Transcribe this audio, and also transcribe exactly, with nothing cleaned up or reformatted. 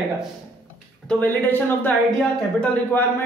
तो validation of the idea, capital requirement.